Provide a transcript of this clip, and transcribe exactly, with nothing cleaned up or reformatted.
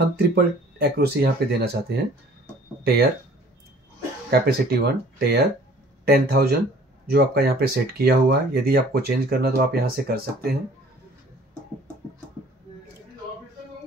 हम triple accuracy यहाँ पे देना चाहते हैं। Tare capacity one, tare ten thousand जो आपका यहाँ पे सेट किया हुआ है। यदि आपको चेंज करना तो आप यहाँ से कर सकते हैं।